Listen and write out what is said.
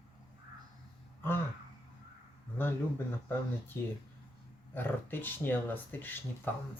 А, вона любить, напевне, ті еротичні еластичні танці.